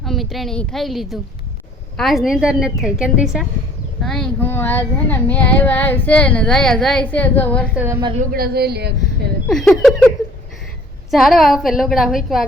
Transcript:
અમે ત્રણેય ખાઈ લીધું. આજ નીંદર નથી થઈ કેમ દિશા? અહીં હું આજ હે ને મેં આવ્યા આવે છે ને જાયા જાય છે. જો વરસાદ, અમારે લુગડા જોઈ લે. ઝાડવા ઉપર લુગડા હુકવા.